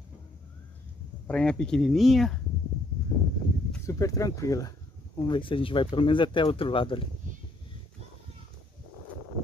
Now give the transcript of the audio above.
Prainha pequenininha, super tranquila. Vamos ver se a gente vai pelo menos até outro lado ali.